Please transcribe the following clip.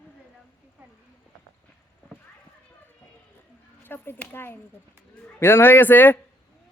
মিজান হয়ে গেছে।